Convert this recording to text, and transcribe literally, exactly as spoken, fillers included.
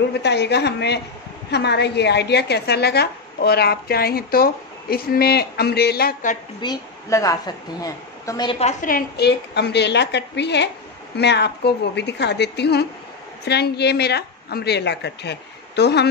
बताइएगा हमें हमारा ये आइडिया कैसा लगा। और आप चाहें तो इसमें अम्ब्रेला कट भी लगा सकती हैं। तो मेरे पास फ्रेंड एक अम्ब्रेला कट भी है, मैं आपको वो भी दिखा देती हूँ। फ्रेंड ये मेरा अम्ब्रेला कट है। तो हम।